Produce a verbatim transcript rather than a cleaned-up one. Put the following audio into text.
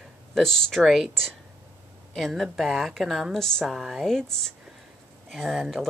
The straight in the back and on the sides, and a